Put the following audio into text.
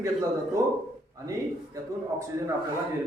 घेतला जातो आणि त्यातून ऑक्सिजन आपल्याला निर्माण.